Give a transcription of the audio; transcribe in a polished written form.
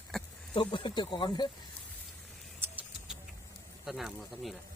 ตัวเบิกเจ้าของเนี่ย สนามมาสักนี่แหละ